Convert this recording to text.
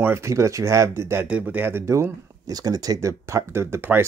More people that you have that did what they had to do, it's going to take the price.